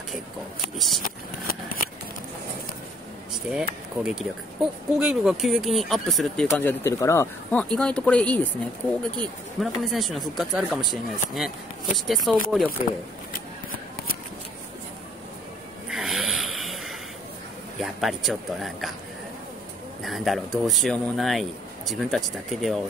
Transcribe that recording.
結構厳しい。して、攻撃力。お、攻撃力が急激にアップするっていう感じが出てるから、あ、意外とこれいいですね。攻撃、村上選手の復活あるかもしれないですね。そして総合力。やっぱりちょっとなんか、なんだろう、どうしようもない。自分たちだけでは